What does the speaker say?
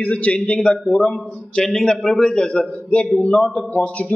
Changing the quorum, changing the privileges, they do not constitute.